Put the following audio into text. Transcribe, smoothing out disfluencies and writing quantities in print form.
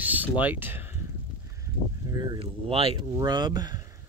Slight, very light rub.